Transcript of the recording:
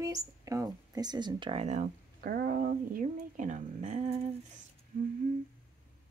Oh, this isn't dry though. Girl, you're making a mess. Mm-hmm.